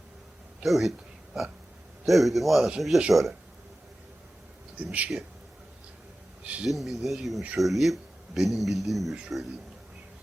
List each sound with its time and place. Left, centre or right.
0.6 s speech: centre
4.8 s speech: right
6.4 s speech: right
6.7 s speech: centre